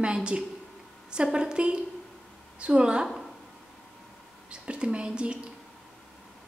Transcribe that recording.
Magic. Seperti sulap, seperti magic.